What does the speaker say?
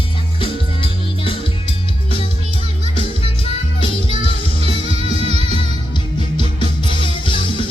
จากคนใจดำอยากให้อ้ายมาดูมาฟังให้น้องแท้ แค่ต้อง